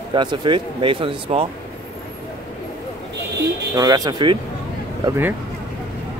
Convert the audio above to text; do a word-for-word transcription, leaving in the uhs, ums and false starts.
Got some food? Maybe something small? You wanna grab some food? Up in here?